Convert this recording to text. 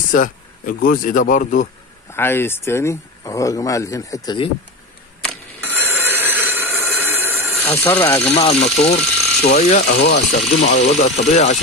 لسه الجزء ده برضو عايز تاني اهو يا جماعة، اللي هنا الحتة دي. هسرع يا جماعة الموتور شوية اهو، هستخدمه على الوضع الطبيعي عشان.